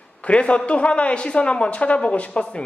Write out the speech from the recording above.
그래서 또 하나의 시선 한번 찾아보고 싶었습니다.